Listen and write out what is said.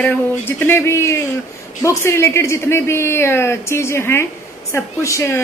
हो, जितने भी बुक से रिलेटेड जितने भी चीज़ हैं सब कुछ।